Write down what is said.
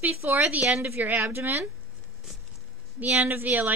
Before the end of your abdomen, the end of the